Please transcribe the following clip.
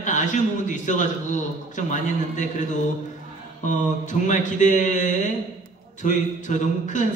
약간 아쉬운 부분도 있어가지고 걱정 많이 했는데 그래도 정말 기대에 저희 너무 큰.